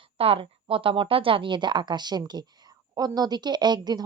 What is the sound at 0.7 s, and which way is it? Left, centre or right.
A woman's voice, right.